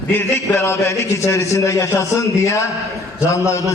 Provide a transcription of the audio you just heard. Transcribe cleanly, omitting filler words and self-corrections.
Birlik beraberlik içerisinde yaşasın diye canlarını.